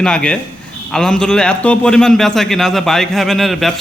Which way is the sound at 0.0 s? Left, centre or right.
Centre.